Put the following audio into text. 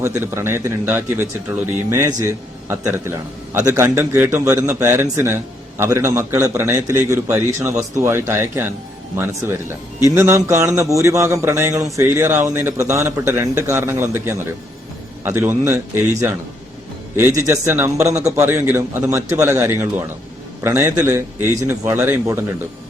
പ്രണയത്തിന് ഉണ്ടാക്കി വെച്ചിട്ടുള്ള ഒരു ഇമേജ് അത്തരത്തിലാണ്. അത് കണ്ടും കേട്ടും വരുന്ന പേരൻസിന് അവരുടെ മക്കളെ പ്രണയത്തിലേക്ക് ഒരു പരീക്ഷണ വസ്തുവായിട്ട് അയക്കാൻ മനസ്സ് വരില്ല. ഇന്ന് നാം കാണുന്ന ഭൂരിഭാഗം പ്രണയങ്ങളും ഫെയിലിയർ ആവുന്നതിന്റെ പ്രധാനപ്പെട്ട രണ്ട് കാരണങ്ങൾ എന്തൊക്കെയാണെന്നറിയോ? അതിലൊന്ന് ഏജാണ്. Age just A number എന്നൊക്കെ പറയുമെങ്കിലും അത് മറ്റു പല കാര്യങ്ങളിലുമാണ്. പ്രണയത്തില് ഏജിന് വളരെ ഇമ്പോർട്ടന്റ് ഉണ്ട്.